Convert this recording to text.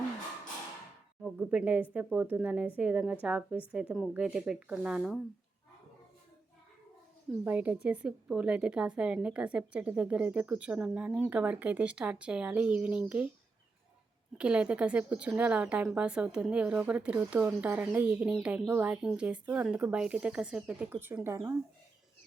ముగ్గు పిండి వేస్తే పోతుంది అనేసి ఈ విధంగా చాక్ పీస్ అయితే ముగ్గు అయితే పెట్టుకున్నాను. బయట వచ్చేసి పూలు అయితే కాసాయండి. కాసేపు చెట్టు దగ్గర అయితే కూర్చొని ఉన్నాను. ఇంకా వర్క్ అయితే స్టార్ట్ చేయాలి ఈవినింగ్కి. ఇలా అయితే కాసేపు కూర్చుంటే అలా టైం పాస్ అవుతుంది. ఎవరో ఒకరు తిరుగుతూ ఉంటారండి ఈవినింగ్ టైంలో వాకింగ్ చేస్తూ. అందుకు బయట అయితే కాసేపు అయితే కూర్చుంటాను.